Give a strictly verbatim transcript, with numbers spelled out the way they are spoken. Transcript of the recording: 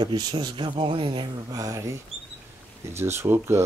He says, good morning, everybody. He just woke up.